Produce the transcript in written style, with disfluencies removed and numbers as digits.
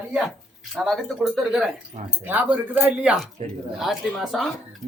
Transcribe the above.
ஐயா நான் வகுத்து கொடுத்துருக்கிறேன், ஞாபகம் இருக்குதா இல்லையா? கார்த்திகை மாசம்.